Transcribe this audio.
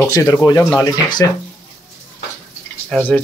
Roxy इधर को हो जाओ, नाले ठीक से ऐसे।